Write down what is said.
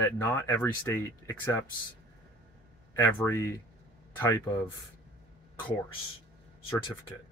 That not every state accepts every type of course certificate.